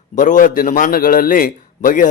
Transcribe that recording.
ಬರುವ ದಿನಮಾನಗಳಲ್ಲಿ.